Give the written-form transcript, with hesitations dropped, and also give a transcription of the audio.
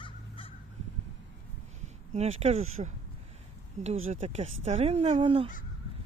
Ну, я ж кажу, що дуже таке старинне воно.